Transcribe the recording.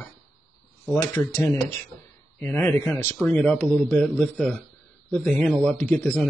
electric 10-inch, and I had to kind of spring it up a little bit, lift the handle up to get this on.